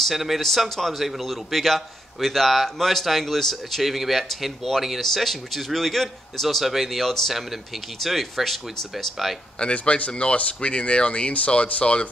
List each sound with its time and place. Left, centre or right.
0.1 s speech: centre
0.7 s a man's voice: centre
1.0 s a man's voice: centre
3.8 s a man's voice: centre
6.6 s a man's voice: centre
7.1 s a man's voice: centre
9.6 s speech: left